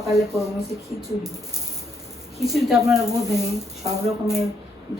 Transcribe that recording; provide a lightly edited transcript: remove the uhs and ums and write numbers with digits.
সকালে করবো হচ্ছে খিচুড়ি। খিচুড়িটা আপনারা বোঝেনি, সব রকমের।